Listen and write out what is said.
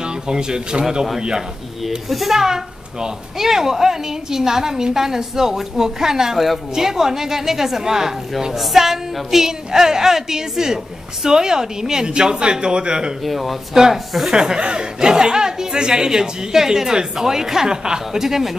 同学全部都不一样啊。我知道啊。是吧？因为我二年级拿到名单的时候，我看呢，结果那个什么啊，三丁二丁是所有里面你教最多的，因为我对，就是二丁。之前一年级一丁最少。我一看，我就跟美。